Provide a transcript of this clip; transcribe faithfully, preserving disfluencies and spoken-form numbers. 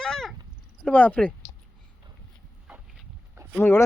अरे बापरे, मग एवढा.